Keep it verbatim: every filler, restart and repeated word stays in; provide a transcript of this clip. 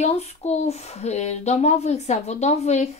Obowiązków domowych, zawodowych.